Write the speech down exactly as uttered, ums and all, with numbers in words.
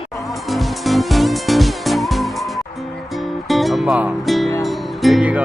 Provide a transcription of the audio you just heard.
엄마, 여기가.